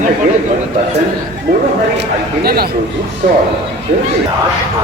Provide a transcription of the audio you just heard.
মনোহারি আইটেমের প্রচুর স্টল।